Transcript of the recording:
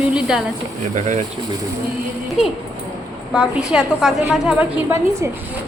বিউলির ডাল আছে। দেখা যাচ্ছে কি বা পিসি এত কাজের মাঝে আবার ক্ষীর বানিয়েছে।